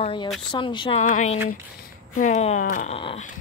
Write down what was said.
Mario Sunshine.